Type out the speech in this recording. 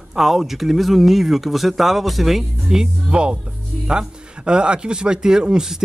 áudio, aquele mesmo nível que você tava, você vem e volta, tá? Aqui você vai ter um sistema.